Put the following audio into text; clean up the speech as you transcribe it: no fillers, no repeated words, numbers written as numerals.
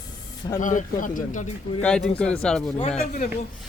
100 কত জানি কাটিং করে ছাড়বো না। হ্যাঁ।